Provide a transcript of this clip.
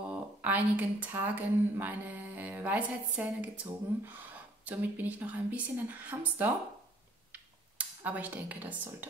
Einigen Tagen meine Weisheitszähne gezogen. Somit bin ich noch ein bisschen ein Hamster. Aber ich denke, das sollte